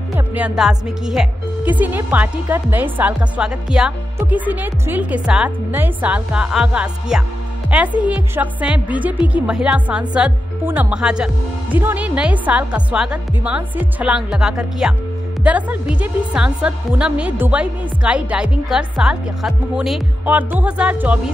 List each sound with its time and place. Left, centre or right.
0.3 s speech: centre